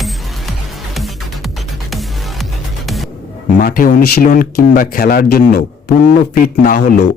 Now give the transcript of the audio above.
মাঠে অনুশীলন কিংবা খেলার জন্য পূর্ণ ফিট না হলেও